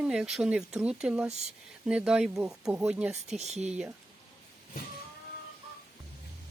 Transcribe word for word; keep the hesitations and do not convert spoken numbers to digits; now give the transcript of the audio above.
Якщо не втрутилась, не дай Бог, погодня стихія.